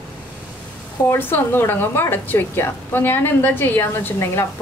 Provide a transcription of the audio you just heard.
Holes വന്ന് തുടങ്ങുമ്പോൾ അടച്ചു വയ്ക്കുക. അപ്പോൾ ഞാൻ എന്താ ചെയ്യാന്ന് വെച്ചിട്ടുണ്ടെങ്കിൽ